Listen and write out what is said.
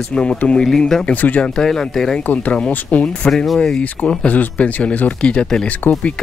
Es una moto muy linda. En su llanta delantera encontramos un freno de disco, la suspensión es horquilla telescópica.